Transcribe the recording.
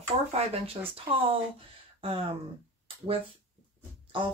4 or 5 inches tall, with all